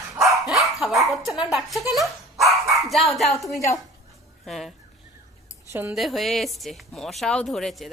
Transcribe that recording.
হ্যাঁ, খাবার করছো না, ডাকছো কেন? যাও যাও, তুমি যাও। হ্যাঁ, সন্ধে হয়ে এসছে, মশাও ধরেছে।